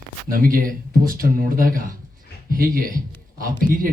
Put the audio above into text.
ನಮಗೆ ಪೋಸ್ಟರ್ ನೋಡಿದಾಗ ಹೇಗೆ ಆ ಪೀರಿಯಡ್.